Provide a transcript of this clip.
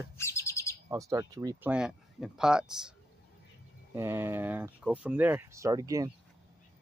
I'll start to replant in pots and go from there. Start again.